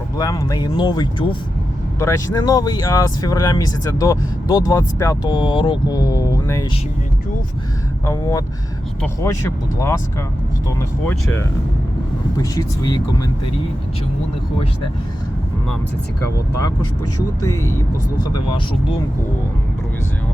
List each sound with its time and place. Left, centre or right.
0.2 s speech: centre
8.0 s speech: centre
12.4 s speech: centre
17.4 s speech: centre